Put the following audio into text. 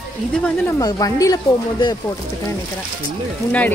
இது வந்து நம்ம வண்டியில் போகும்போது போடுறதுக்குன்னு நினைக்கிறேன். முன்னாடி.